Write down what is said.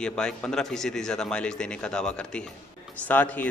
ये बाइक 15% ज़्यादा माइलेज देने का दावा करती है। साथ ही।